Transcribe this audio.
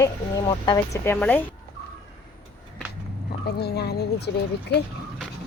ഇനി മുട്ട വെച്ചിട്ട് നമ്മൾ, അപ്പം ഇനി ഞാൻ ലിജു ബേബിക്ക്.